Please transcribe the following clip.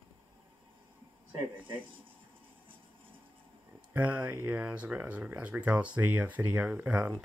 Sorry about that. Yeah, as regards the video,